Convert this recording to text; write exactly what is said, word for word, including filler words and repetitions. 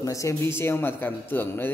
Mà xem video mà cảm tưởng.